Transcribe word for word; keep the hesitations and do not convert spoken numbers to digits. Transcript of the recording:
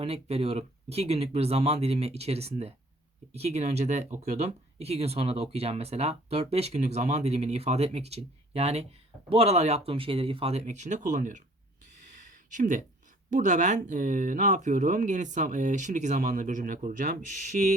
Örnek veriyorum. iki günlük bir zaman dilimi içerisinde. iki gün önce de okuyordum. iki gün sonra da okuyacağım mesela. dört beş günlük zaman dilimini ifade etmek için. Yani bu aralar yaptığım şeyleri ifade etmek için de kullanıyorum. Şimdi burada ben e, ne yapıyorum? Geniş e, şimdiki zamanla bir cümle kuracağım. She